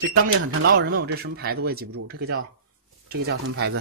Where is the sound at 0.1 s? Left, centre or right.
Right.